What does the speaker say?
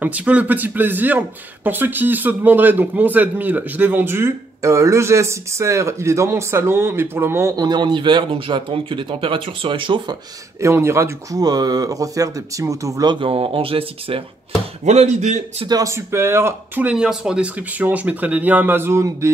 Un petit peu le petit plaisir. Pour ceux qui se demanderaient, donc mon Z1000, je l'ai vendu. Le GSX-R, il est dans mon salon, mais pour le moment, on est en hiver, donc je vais attendre que les températures se réchauffent. Et on ira du coup refaire des petits motovlogs en GSX-R. Voilà l'idée, c'était super. Tous les liens seront en description. Je mettrai les liens Amazon des